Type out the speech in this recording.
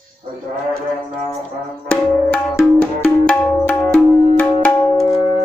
أشهد أن محمدا رسول الله.